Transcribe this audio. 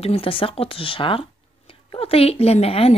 من تساقط الشعر، يعطي لمعان.